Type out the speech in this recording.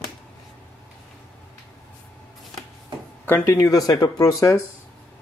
Continue the setup process.